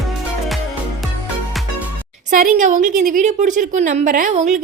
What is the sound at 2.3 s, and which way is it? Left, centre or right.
A woman's voice, right.